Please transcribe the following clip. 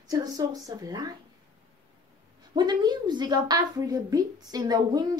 To the source of life. When the music of Africa beats in the wind.